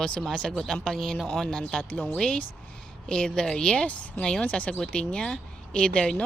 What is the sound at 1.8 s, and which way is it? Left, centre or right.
Speech, left.